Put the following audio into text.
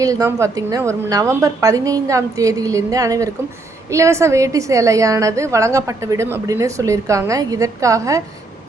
தான் பார்த்திங்கன்னா வரும் நவம்பர் 15ஆம் தேதியிலிருந்து அனைவருக்கும் இலவச வேட்டி சேலையானது வழங்கப்பட்டுவிடும் அப்படின்னு சொல்லியிருக்காங்க. இதற்காக